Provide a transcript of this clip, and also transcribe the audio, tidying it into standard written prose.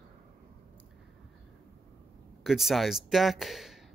Good sized deck.